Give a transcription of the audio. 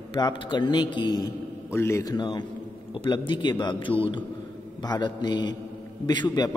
प्राप्त करने की उल्लेखनीय उपलब्धि के बावजूद भारत ने विश्व व्यापार।